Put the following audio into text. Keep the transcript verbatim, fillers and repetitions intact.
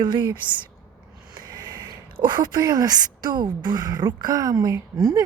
Схиливсь. Охопила стовбур руками, не.